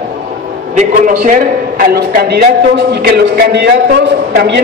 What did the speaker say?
De conocer a los candidatos y que los candidatos también.